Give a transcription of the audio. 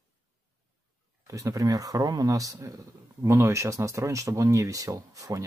То есть, например, Chrome у нас мною сейчас настроен, чтобы он не висел в фоне.